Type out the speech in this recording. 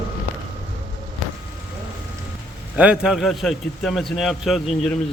Evet arkadaşlar, kitlemesini yapacağız. Zincirimizi.